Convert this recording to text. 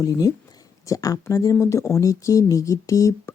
বলিনি যে আপনাদের মধ্যে অনেকেই নেগেটিভ।